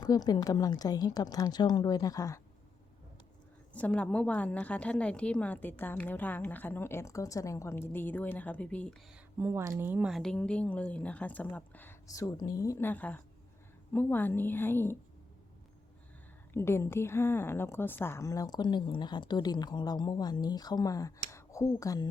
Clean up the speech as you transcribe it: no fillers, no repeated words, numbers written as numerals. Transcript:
เพื่อเป็นกำลังใจให้กับทางช่องด้วยนะคะ สำหรับเมื่อวานนะคะ ท่านใดที่มาติดตามแนวทางนะคะ น้องแอดก็แสดงความยินดีด้วยนะคะ พี่ๆเมื่อวานนี้มาเด้งๆเลยนะคะสำหรับสูตรนี้นะคะ เมื่อวานนี้ให้ เด่นที่ 5 แล้วก็ 3 แล้วก็ 1 นะคะ ตัวเด่นของเราเมื่อวานนี้เข้ามาคู่กัน